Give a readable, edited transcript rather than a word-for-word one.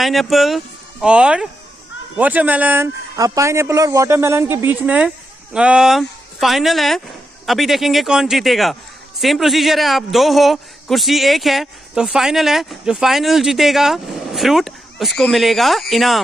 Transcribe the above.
Pineapple और watermelon. अब pineapple और वाटरमेलन के बीच में फाइनल है, अभी देखेंगे कौन जीतेगा। सेम प्रोसीजर है, आप दो हो, कुर्सी एक है, तो फाइनल है। जो फाइनल जीतेगा फ्रूट उसको मिलेगा इनाम।